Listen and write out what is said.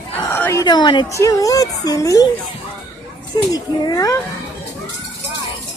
Oh, you don't want to chew it, silly. Silly girl.